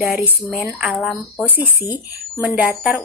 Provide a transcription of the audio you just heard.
Dari semen alam posisi mendatar.